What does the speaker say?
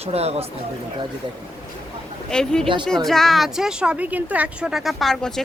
100 টাকা গজ থাকবে কিন্তু, আজ দেখেন। এই ভিডিওতে যা আছে সবই কিন্তু 100 টাকা পার গজ।